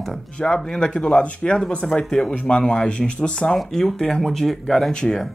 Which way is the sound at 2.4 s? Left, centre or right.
Left.